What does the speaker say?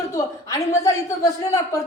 करतो आणि माझा इथं बसलेला.